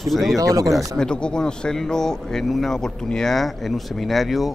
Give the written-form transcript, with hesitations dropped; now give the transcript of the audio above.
Sucedido, que es muy grave. Me tocó conocerlo en una oportunidad, en un seminario.